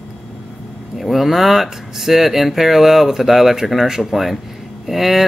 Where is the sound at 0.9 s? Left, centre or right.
Centre.